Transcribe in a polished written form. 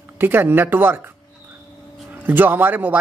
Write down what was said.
ठीक है, नेटवर्क जो हमारे मोबाइल।